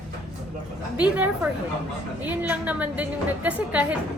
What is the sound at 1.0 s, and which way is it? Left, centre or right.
A woman's voice, centre.